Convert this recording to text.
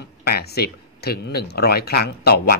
80 ถึง 100 ครั้งต่อวัน